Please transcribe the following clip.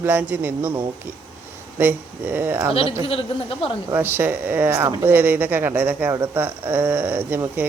ബ്ലാഞ്ചി നിന്ന് നോക്കി. ദേ എന്നിട്ട് അതെടുക്കുന്നൊക്കെ പറഞ്ഞു. പക്ഷേ ഇതൊക്കെ കണ്ടോ, ഇതൊക്കെ അവിടുത്തെ ജിമിക്കി.